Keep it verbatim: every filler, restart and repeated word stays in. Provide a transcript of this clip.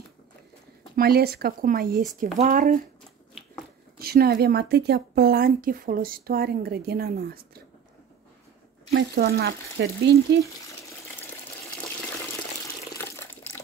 Mai ales că acum este vară și noi avem atâtea plante folositoare în grădina noastră. Mai torn apă fierbinte.